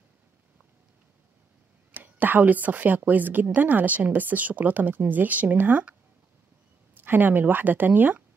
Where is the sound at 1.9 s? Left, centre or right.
Right.